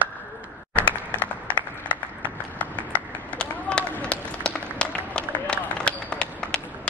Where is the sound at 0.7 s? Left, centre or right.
Left.